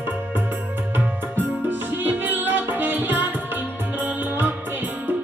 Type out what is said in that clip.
শিবলোকে আর ইন্দ্রলোকে।